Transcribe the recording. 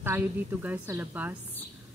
Tayo dito guys sa labas.